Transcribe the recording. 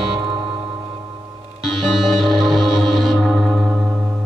(no speech)